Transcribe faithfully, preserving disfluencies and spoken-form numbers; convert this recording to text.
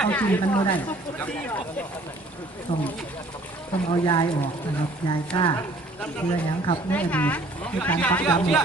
เอาจริงกันไม่ได้ ต้อง ต้องเอายายออกนะครับยายกล้าเพื่ออย่างครับในอดีตในการปักดำ